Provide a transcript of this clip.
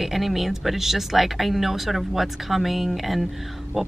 any means, but it's just like I know sort of what's coming and what